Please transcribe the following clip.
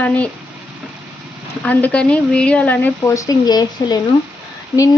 అందుకని వీడియోలు అనేవి పోస్టింగ్ చేసలేను. నిన్న.